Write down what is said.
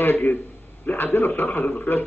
ماجد. لا عندنا بصراحة زي ما قلت.